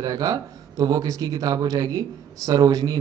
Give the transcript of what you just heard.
जाएगा तो वो किसकी किताब हो जाएगी? सरोजनी।